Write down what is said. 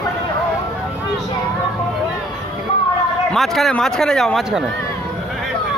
মাঝখানে মাঝখানে যাও, মাঝখানে।